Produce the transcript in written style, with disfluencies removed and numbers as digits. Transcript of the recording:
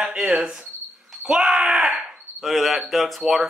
That is quiet! Look at that Dux water.